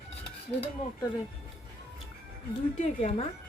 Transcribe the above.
দে তো মগটা দে। দুইটা কে মা?